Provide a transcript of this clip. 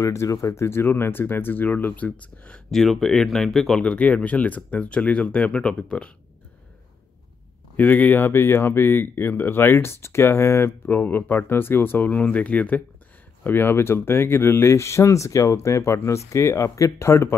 8053096960660 पे 89 पे कॉल करके एडमिशन ले सकते हैं। तो चलिए चलते हैं अपने टॉपिक पर। ये देखिए यहाँ पे राइट्स क्या है पार्टनर्स के, वो सब उन्होंने देख लिए थे। अब यहाँ पे चलते हैं कि रिलेशंस क्या होते हैं पार्टनर्स के आपके थर्ड।